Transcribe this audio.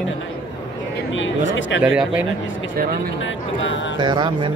Dari apa ini? Teramen. Teramen.